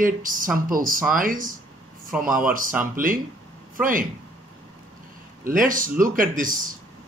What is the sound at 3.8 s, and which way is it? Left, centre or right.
Speech, right.